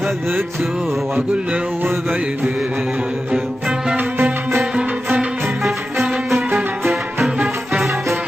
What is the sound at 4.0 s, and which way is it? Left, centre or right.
Music, right.